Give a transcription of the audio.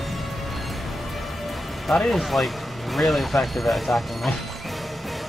That is, like, really effective at attacking me.